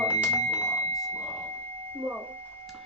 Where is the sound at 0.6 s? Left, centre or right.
Left.